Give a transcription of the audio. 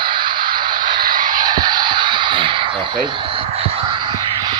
Okay.